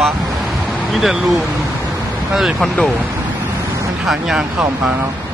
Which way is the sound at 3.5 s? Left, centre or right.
Right.